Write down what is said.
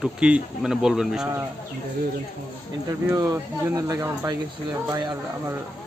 একটু কি মানে বলবেন বিষয়টা? ইন্টারভিউ জন্য লাগে আমার বাইক এসেছিল, ভাই আর আমার।